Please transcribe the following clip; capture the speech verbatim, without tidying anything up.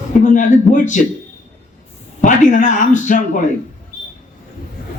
இப்போ அது போயிடுச்சு. பார்த்தீங்கன்னா ஆம்ஸ்ட்ராங் கொலை.